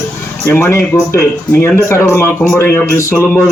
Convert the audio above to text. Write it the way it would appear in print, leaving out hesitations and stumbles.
என் மனைவியை கூப்பிட்டு, நீங்கள் எந்த கடவுளுமா கும்பிட்றீங்க அப்படின்னு சொல்லும்போது.